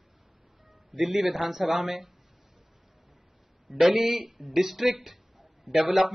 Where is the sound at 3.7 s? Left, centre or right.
Centre.